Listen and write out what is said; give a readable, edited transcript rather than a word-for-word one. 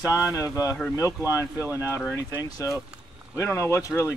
Sign of her milk line filling out or anything, so we don't know what's really